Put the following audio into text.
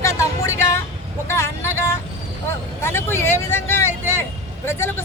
ఒక తమ్ముడిగా, ఒక అన్నగా తనకు ఏ విధంగా అయితే ప్రజలకు.